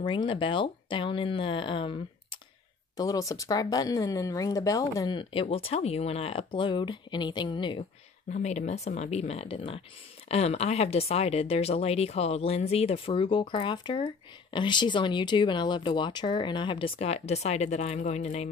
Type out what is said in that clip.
Ring the bell down in the little subscribe button and then ring the bell, then it will tell you when I upload anything new. And I made a mess of my bead mat, didn't I? I have decided there's a lady called Lindsay, the Frugal Crafter. She's on YouTube and I love to watch her. And I have decided that I'm going to name